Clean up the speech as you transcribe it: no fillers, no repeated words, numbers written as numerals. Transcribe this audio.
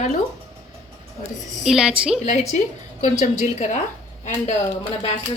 ఇలాచి, ఇలాచి, కొంచెం జీలకర్ర అండ్ మన బ్యాచిలర్.